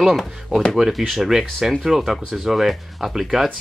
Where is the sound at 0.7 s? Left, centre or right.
Centre.